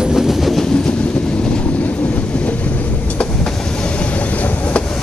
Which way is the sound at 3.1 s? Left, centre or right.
Left.